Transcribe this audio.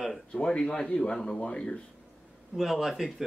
So why did he like you? I don't know why yours. Well, I think